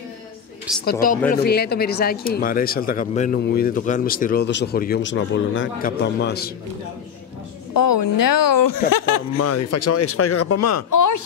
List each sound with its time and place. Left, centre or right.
0.7 s speech: centre
1.3 s speech: left
7.7 s speech: left
9.4 s speech: left